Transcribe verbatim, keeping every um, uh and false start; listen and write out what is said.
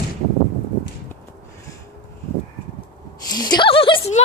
That was